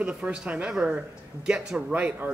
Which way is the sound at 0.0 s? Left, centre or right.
Centre.